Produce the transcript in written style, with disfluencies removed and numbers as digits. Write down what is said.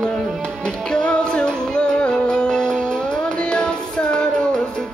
Learn, because you learn the outside was.